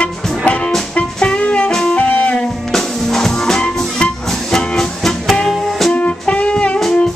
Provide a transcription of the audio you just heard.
(no speech)